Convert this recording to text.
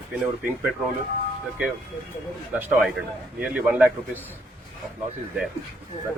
പിന്നെ ഒരു pink petrol, ഇതൊക്കെ നഷ്ടമായിട്ടുണ്ട്. Nearly ₹1 lakh of loss is there. That.